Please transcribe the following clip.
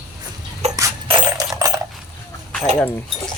Ayan.